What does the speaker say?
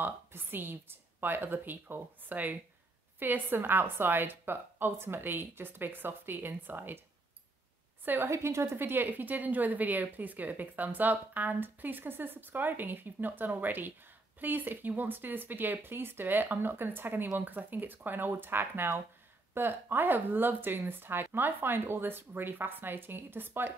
Perceived by other people. So fearsome outside, but ultimately just a big softie inside. So I hope you enjoyed the video. If you did enjoy the video, please give it a big thumbs up and please consider subscribing if you've not done already. Please, if you want to do this video, please do it. I'm not going to tag anyone because I think it's quite an old tag now, but I have loved doing this tag and I find all this really fascinating, despite